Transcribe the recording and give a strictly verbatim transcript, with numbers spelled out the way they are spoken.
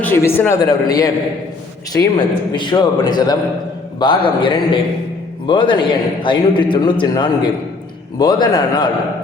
ஸ்ரீ விஸ்வநாதர் அவருடைய ஸ்ரீமத் விஸ்வோபனிஷதம் பாகம் இரண்டு, போதனை எண் ஐநூற்றி தொண்ணூற்றி நான்கு. போதனா நாள்.